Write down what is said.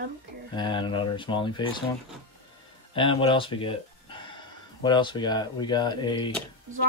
And another smiling face one. And what else we get? What else we got? We got a